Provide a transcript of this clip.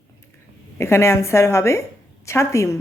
এখানে অ্যান্সার হবে ছাতিম।